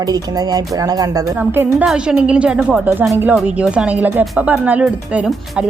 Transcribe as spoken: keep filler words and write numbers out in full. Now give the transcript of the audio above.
അവിടെ ഇരിക്കുന്നത് ഞാൻ ഇപ്പോഴാണ് കണ്ടത്. നമുക്ക് എന്താവശ്യമുണ്ടെങ്കിലും ചേട്ടൻ ഫോട്ടോസ് ആണെങ്കിലോ വീഡിയോസ് ആണെങ്കിലോ ഒക്കെ എപ്പോൾ പറഞ്ഞാലും എടുത്തു തരും. അടിപൊളി.